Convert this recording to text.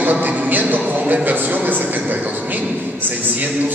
Mantenimiento con una inversión de 72.600.